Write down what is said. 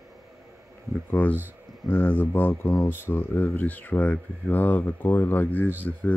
Because the balcony also, every stripe. If you have a koi like this, the